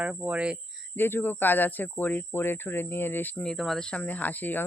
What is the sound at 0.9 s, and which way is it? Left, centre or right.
Speech, left.